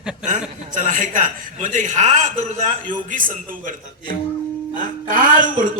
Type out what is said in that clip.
हा? चला ऐका, म्हणजे हा दरवाजा योगी संत उघडतात. एक हा? काळ उघडतो.